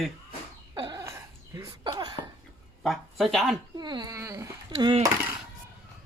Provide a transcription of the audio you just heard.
ไปใส่จาน